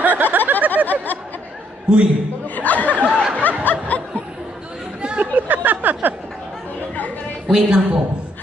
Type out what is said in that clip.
Huy! Wait lang po.